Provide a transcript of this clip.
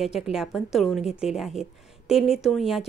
या चकल्या आपण तळून घेतलेल्या आहेत. तेल नितळून या.